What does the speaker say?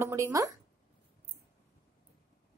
முடியுமா?